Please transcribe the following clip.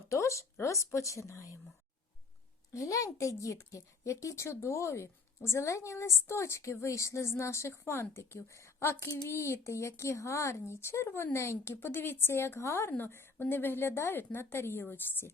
Тож розпочинаємо. Гляньте, дітки, які чудові зелені листочки вийшли з наших фантиків, а квіти, які гарні, червоненькі. Подивіться, як гарно вони виглядають на тарілочці.